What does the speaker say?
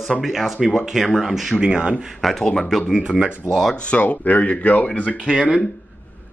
Somebody asked me what camera I'm shooting on, and I told them I'd build it into the next vlog, so there you go. It is a Canon.